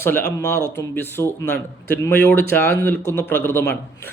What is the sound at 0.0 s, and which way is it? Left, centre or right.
Speech, centre.